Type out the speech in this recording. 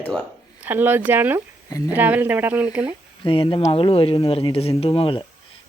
Hello Janu, രാവിലെ എന്താ ഇവിടെ ഇറങ്ങി നിൽക്കുന്നത്? എന്റെ മകൾ വരുമെന്ന് പറഞ്ഞിട്ട്, സിന്ധു മകൾ.